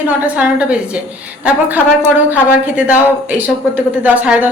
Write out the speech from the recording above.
9টা 9:30 বেজেছে। তারপর খাবার করো, খাবার খেতে দাও, এইসব করতে করতে 10 10:30।